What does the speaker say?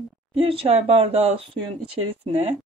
Bir çay bardağı suyun içerisine